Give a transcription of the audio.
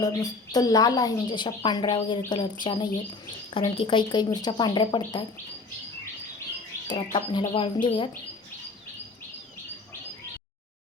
मस्त लाल आहे, म्हणजे अशा पांढऱ्या वगैरे कलरच्या नाही आहेत, कारण की काही काही मिरच्या पांढऱ्या पडतात. तर आता आपण ह्याला वाळून देऊयात.